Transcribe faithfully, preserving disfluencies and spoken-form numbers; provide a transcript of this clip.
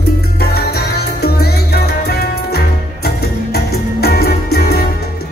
Pagar por ello.